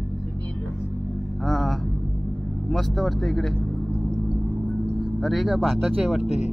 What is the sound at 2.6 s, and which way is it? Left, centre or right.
Speech, centre.